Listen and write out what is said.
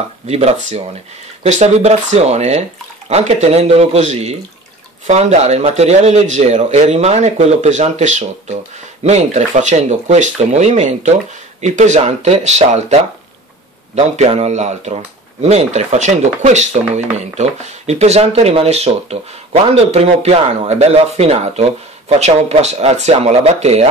Vibrazione. Questa vibrazione, anche tenendolo così, fa andare il materiale leggero e rimane quello pesante sotto, mentre facendo questo movimento il pesante salta da un piano all'altro, mentre facendo questo movimento il pesante rimane sotto. Quando il primo piano è bello affinato, alziamo la batea.